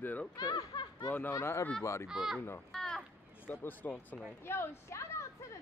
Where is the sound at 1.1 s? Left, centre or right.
Left.